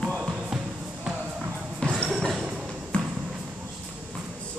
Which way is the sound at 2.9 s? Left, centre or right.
Centre.